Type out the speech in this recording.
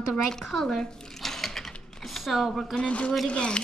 The right color. So we're gonna do it again.